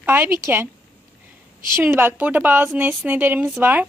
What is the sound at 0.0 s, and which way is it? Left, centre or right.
Speech, right.